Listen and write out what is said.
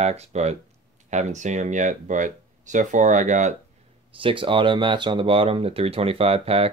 Packs, but haven't seen them yet. But so far I got 6 auto match on the bottom, the 325 pack.